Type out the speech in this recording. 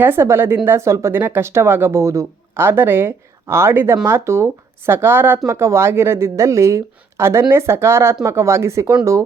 ಅಭ್ಯಾಸ ಬಲದಿಂದ ಸ್ವಲ್ಪ ದಿನ ಕಷ್ಟವಾಗಬಹುದು. ಆದರೆ ಆಡಿದ ಮಾತು ಸಕಾರಾತ್ಮಕವಾಗಿರದಿದ್ದಲ್ಲಿ ಅದನ್ನೇ ಸಕಾರಾತ್ಮಕವಾಗಿಸಿಕೊಂಡು.